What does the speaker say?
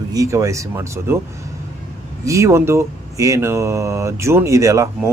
eKYC ಮಾಡಿಸೋದು. ಈ ಒಂದು ಏನು ಜೂನ್ ಇದೆಯಲ್ಲ.